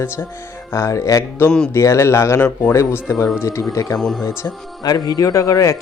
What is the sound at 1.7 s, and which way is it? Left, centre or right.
Speech, left.